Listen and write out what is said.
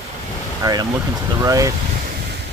All right, I'm looking to the right.